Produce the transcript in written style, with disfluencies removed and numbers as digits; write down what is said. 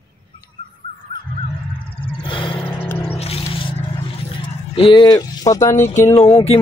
ये पता नहीं किन लोगों की।